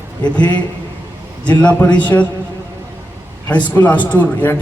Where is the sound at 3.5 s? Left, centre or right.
Left.